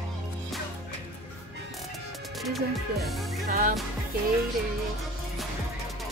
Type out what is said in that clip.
These ones, they are complicated.